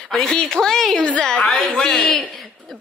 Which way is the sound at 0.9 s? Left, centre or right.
Left.